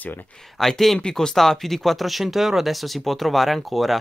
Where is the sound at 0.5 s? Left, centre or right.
Centre.